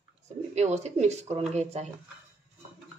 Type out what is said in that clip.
व्यवस्थित मिक्स करून घ्यायचं आहे.